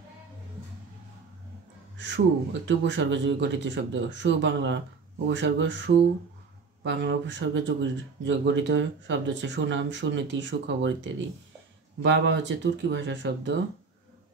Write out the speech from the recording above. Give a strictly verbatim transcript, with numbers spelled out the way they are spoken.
সু একটি উপসর্গ যোগে গঠিত শব্দ। সু বাংলা উপসর্গ, সু বাংলা উপসর্গ যোগে গঠিত শব্দ হচ্ছে সুনাম, সুনীতি, সুখবর ইত্যাদি। বাবা হচ্ছে তুর্কি ভাষার শব্দ।